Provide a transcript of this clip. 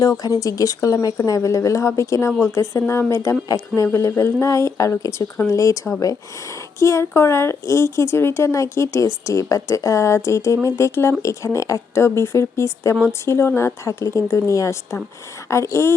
ওখানে জিজ্ঞেস করলাম এখন অ্যাভেলেবেল হবে কিনা, বলতেছে না ম্যাডাম এখন অ্যাভেলেবেল নাই, আরও কিছুক্ষণ লেট হবে। কি আর করার, এই খিচুড়িটা নাকি টেস্টি, বাট যেই টাইমে দেখলাম এখানে একটা বিফের পিস তেমন ছিল না, থাকলে কিন্তু নিয়ে আসতাম। আর এই